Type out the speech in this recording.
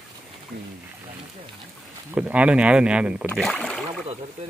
కొద్ది ఆడని ఆడని ఆడని కొద్దిగా.